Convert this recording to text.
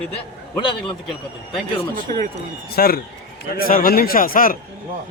ಇದೆ. ಒಳ್ಳೇದಾಗಲಿ ಅಂತ ಕೇಳ್ಕೊತೀನಿ. Thank you very much. Sir, sir, ಒಂದು ನಿಮಿಷ ಸರ್.